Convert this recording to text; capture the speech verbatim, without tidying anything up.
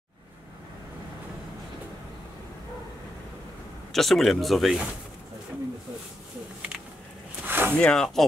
Justin Williams ov vy. My a.